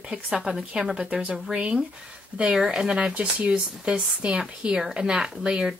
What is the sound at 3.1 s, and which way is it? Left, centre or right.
Speech, right.